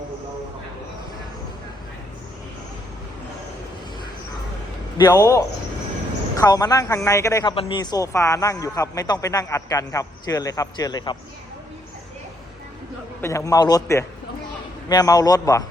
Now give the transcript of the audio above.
เดี๋ยว เข้ามานั่งข้างในก็ได้ครับ มันมีโซฟานั่งอยู่ครับ ไม่ต้องไปนั่งอัดกันครับ เชิญเลยครับ เชิญเลยครับ เป็นอย่างเมารถเตี๋ย แม่เมารถบ่